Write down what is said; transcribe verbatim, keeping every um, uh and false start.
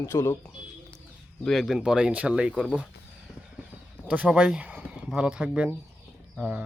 চলুক, দুই একদিন পরে ইনশাল্লাহ করব। তো সবাই ভালো থাকবেন।